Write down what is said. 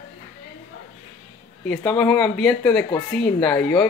Y estamos en un ambiente de cocina y hoy.